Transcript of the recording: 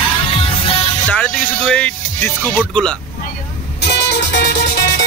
চারিদিকে শুধু এই ডিস্কো বোটগুলা।